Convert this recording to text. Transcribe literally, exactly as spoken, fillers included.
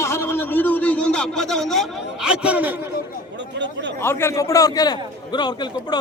ಆಹಾರವನ್ನು ನೀಡುವುದು ಇದೊಂದು ಹಬ್ಬದ ಒಂದು ಆಚರಣೆ. ಅವ್ರ ಕೈಲಿ ಕೊಟ್ಬಿಡು, ಅವ್ರ ಕೈಲಿ ಗುರು, ಅವ್ರ ಕೈಲಿ ಕೊಟ್ಬಿಡು.